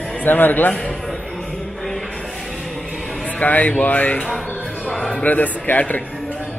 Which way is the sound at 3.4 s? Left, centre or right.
Left.